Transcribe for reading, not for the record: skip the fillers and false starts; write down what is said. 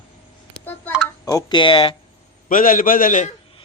पप्पाला. ओके, बस झाले, बस झाले.